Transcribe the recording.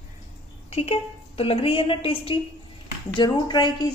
ठीक है, तो लग रही है ना टेस्टी, जरूर ट्राई कीजिए।